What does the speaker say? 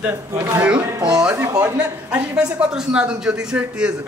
Viu? Pode, pode, né? A gente vai ser patrocinado um dia, eu tenho certeza.